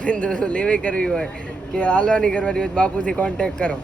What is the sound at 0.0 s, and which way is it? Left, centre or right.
Speech, centre.